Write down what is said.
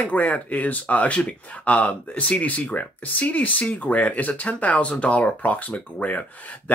Grant is, CDC grant. CDC grant is a $10,000 approximate grant.